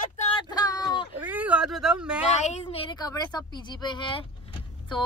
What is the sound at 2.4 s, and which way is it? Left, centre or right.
A woman's voice, centre.